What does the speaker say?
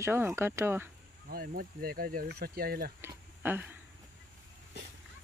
Rồi có trâu. Nó mất về cái giờ cho chia là. Ờ.